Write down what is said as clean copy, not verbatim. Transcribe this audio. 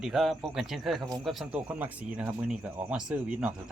ดีครับพบกันเช่นเคยครับผมกับสังโตคนมักสีนะครับมื้อนี้ก็ออกมา service นอกสถ